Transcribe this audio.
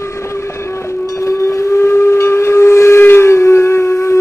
(no speech)